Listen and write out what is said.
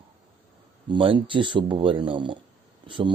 మంచి శుభపరిణామం.